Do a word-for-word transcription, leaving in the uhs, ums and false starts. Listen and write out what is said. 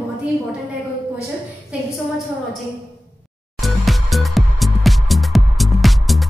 बहुत ही इंपॉर्टेंट है question. Thank you so much for watching.